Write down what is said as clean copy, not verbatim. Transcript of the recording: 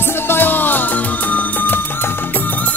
الضياع.